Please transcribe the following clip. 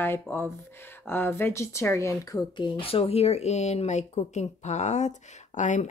Type of vegetarian cooking. So here in my cooking pot, I'm